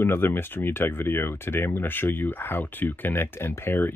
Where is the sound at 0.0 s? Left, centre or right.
Left.